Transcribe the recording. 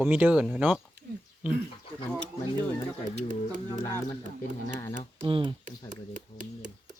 บ่มีเดิ่นเนาะ มันนี่มันก็อยู่หลังมันก็เป็นไฮ่นาเนาะ มันไผบ่ได้ถมเลย